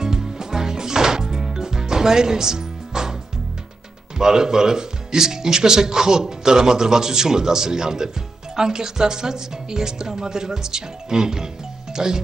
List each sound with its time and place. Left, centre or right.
0.0 s music: right
4.2 s speech: centre